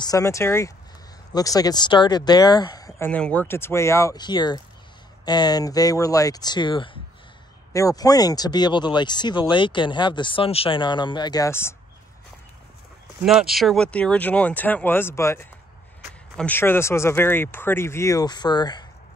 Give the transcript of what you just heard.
Cemetery. Looks like it started there and then worked its way out here. And they were pointing to be able to like see the lake and have the sunshine on them, I guess. Not sure what the original intent was, but I'm sure this was a very pretty view for